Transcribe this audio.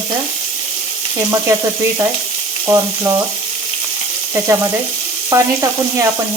हे मक्याचं पीठ आहे, कॉर्नफ्लॉवर. त्याच्यामध्ये पाणी टाकून हे आपण.